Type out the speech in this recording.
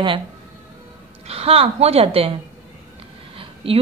हैं? हाँ, हो जाते हैं।